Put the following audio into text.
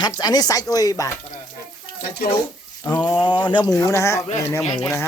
อันนี้ไซส์โอ้ยบาท อ๋อเนื้อหมูนะฮะนี่เนื้อหมูนะฮะ